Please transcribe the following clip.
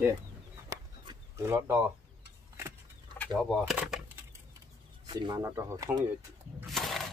Từ lót đo cho bò xi măng nó cho thông.